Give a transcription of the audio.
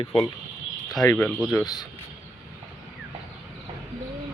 ফল থাই bell, বুঝোস?